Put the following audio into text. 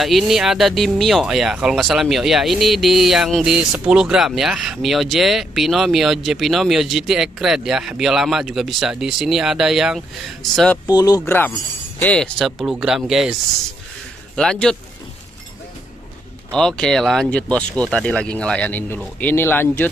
Ini ada di Mio ya, kalau nggak salah Mio. Ya, ini di yang di 10 gram ya. Mio J, Pino, Mio J Pino, Mio GT Ecred ya. Mio lama juga bisa. Di sini ada yang 10 gram. Oke, 10 gram guys. Lanjut. Oke, lanjut bosku, tadi lagi ngelayanin dulu. Ini lanjut.